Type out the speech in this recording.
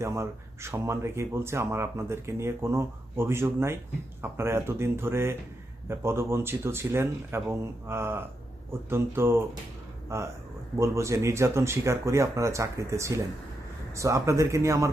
আমার সম্মান রেখেই বলছি, আমার আপনাদেরকে নিয়ে কোনো অভিযোগ নাই। আপনারা এতদিন ধরে পদবঞ্চিত ছিলেন এবং অত্যন্ত বলবো যে নির্যাতন স্বীকার করে আপনারা চাকরিতে ছিলেন। সো আপনাদেরকে নিয়ে আমার